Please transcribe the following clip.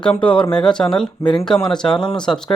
Welcome to our mega channel. మీరు ఇంకా మన ఛానల్ను సబ్స్క్రైబ్